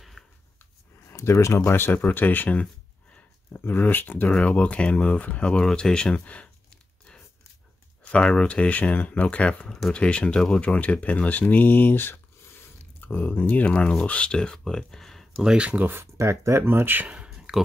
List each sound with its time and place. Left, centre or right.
0.2 s a sound: centre
1.0 s speech: left
2.0 s speech: left
4.3 s speech: left
5.4 s speech: centre
8.1 s speech: left; by 15.4 s centre
15.5 s speech: right
16.0 s speech: right
16.6 s speech: right
17.3 s a sound: centre